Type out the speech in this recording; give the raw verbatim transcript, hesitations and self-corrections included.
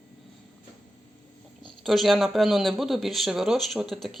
Тож я, напевно, не буду більше вирощувати такі.